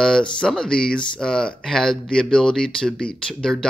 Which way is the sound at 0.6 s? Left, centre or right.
Left.